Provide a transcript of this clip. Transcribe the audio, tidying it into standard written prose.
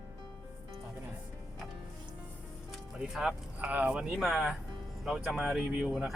ไปไหน สวัสดีครับวันนี้มาเราจะมารีวิวนะ